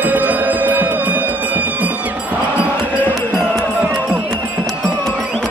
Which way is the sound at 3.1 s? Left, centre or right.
Centre.